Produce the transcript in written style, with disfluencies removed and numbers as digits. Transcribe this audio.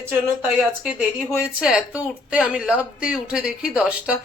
জন্য তাই আজকে দেরি হয়েছে এত উঠতে। আমি লাফ দিয়ে উঠে দেখি 10টা।